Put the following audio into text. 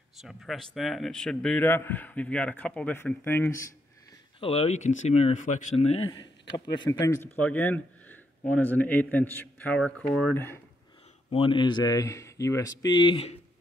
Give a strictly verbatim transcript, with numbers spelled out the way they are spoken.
So press that and it should boot up. We've got a couple different things. Hello, you can see my reflection there. A couple different things to plug in. One is an eighth inch power cord. One is a U S B.